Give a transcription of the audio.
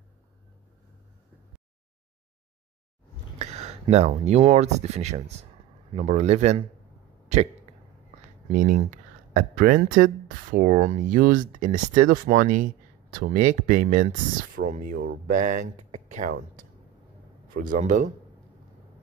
Now, new words definitions. Number 11, check, meaning a printed form used instead of money to make payments from your bank account. For example,